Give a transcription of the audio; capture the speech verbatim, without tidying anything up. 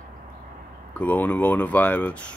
Corona, coronavirus.